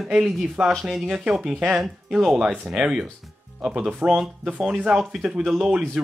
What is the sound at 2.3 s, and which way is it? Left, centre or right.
Speech, centre.